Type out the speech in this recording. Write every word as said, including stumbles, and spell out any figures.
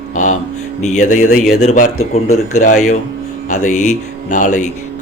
ஆம், நீ எதை எதை எதிர்பார்த்து கொண்டிருக்கிறாயோ அதை நாளை.